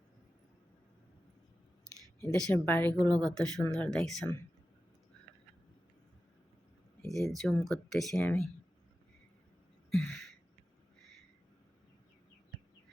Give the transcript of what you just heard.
এদেশের বাড়িগুলো কত সুন্দর দেখছেন। এই যে জুম করতেছি আমি।